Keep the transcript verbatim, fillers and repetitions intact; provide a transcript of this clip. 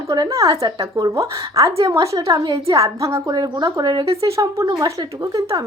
করে না আচারটা করব। আর যে মশলাটা আমি এই যে আধ ভাঙা করে গুঁড়া করে রেখেছি, সম্পূর্ণ মশলাটুকু কিন্তু আমি।